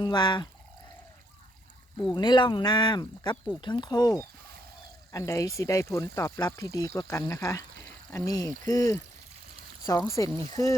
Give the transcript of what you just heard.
ว่า ปลูกในร่องน้ำกับปลูกทั้งโคก อันใดสิได้ผลตอบรับที่ดีกว่ากันนะคะ อันนี้คือ สองเส้นนี่คือ